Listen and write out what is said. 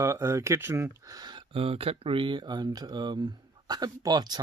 Kitchen cutlery, and I bought some.